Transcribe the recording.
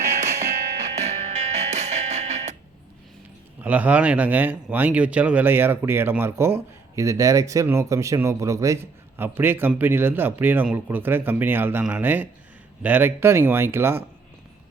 அழகான இடங்க. வாங்கி வச்சாலும் விலை ஏறக்கூடிய இடமா இருக்கும். இது direct sale, no commission, no brokerage. அப்படியே கம்பெனிலேருந்து அப்படியே நான் உங்களுக்கு கொடுக்குறேன். கம்பெனி ஆள் தான் நான். டைரெக்டாக நீங்கள் வாங்கிக்கலாம்.